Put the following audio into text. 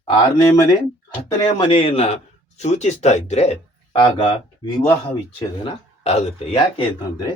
ಆರನೇ ಮನೆ, 10ನೇ ಮನೆಯನ್ನು ಸೂಚಿಸ್ತಾ ಇದ್ದರೆ ಆಗ ವಿವಾಹ ವಿಚ್ಛೇದನ ಆಗುತ್ತೆ. ಯಾಕೆ ಅಂತಂದರೆ.